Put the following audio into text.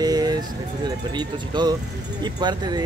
Refugio de perritos y todo. Y parte de